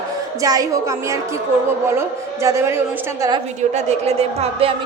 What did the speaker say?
যাই হোক, আমি আর কি করব বলো, যাদের বাড়ি অনুষ্ঠান তারা ভিডিওটা দেখলে ভাববে আমি।